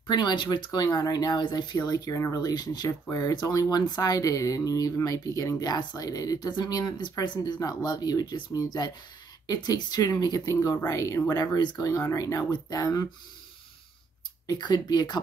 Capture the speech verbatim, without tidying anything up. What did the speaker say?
Pretty much what's going on right now is I feel like you're in a relationship where it's only one-sided and you even might be getting gaslighted. It doesn't mean that this person does not love you. It just means that it takes two to make a thing go right. And whatever is going on right now with them, it could be a couple.